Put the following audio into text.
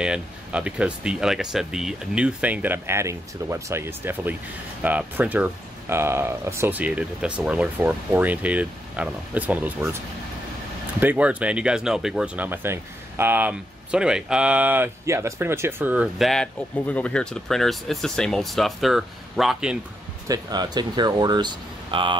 Because like I said, the new thing that I'm adding to the website is definitely printer associated, if that's the word I'm looking for, orientated. I don't know. It's one of those words. Big words, man. You guys know big words are not my thing. So anyway, yeah, that's pretty much it for that. Oh, moving over here to the printers, it's the same old stuff. They're rocking, taking care of orders.